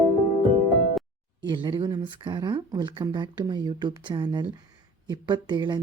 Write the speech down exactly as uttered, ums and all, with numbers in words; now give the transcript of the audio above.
ಎಲ್ಲರಿಗೂ ನಮಸ್ಕಾರ. Welcome back to my YouTube channel. ಇಪ್ಪತ್ತೇಳನೇ.